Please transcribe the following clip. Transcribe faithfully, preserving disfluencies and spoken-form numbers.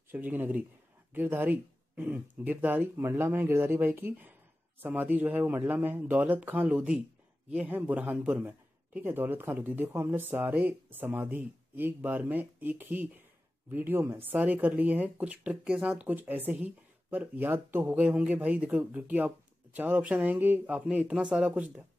शिव जी की नगरी। गिरधारी गिरधारी मंडला में है, गिरधारी भाई की समाधि जो है वो मंडला में है। दौलत खां लोधी ये हैं बुरहानपुर में, ठीक है, दौलत खां लोधी। देखो हमने सारे समाधि एक बार में एक ही वीडियो में सारे कर लिए हैं, कुछ ट्रिक के साथ कुछ ऐसे ही, पर याद तो हो गए होंगे भाई। देखो क्योंकि आप चार ऑप्शन आएंगे, आपने इतना सारा कुछ।